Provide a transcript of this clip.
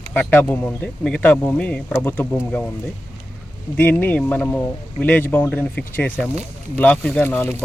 పట్టా భూమి ఉంది, మిగతా భూమి ప్రభుత్వ భూమిగా ఉంది. దీన్ని మనము విలేజ్ బౌండరీని ఫిక్స్ చేసాము. బ్లాకులుగా 4.